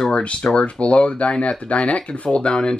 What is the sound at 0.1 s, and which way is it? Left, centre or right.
Speech, left.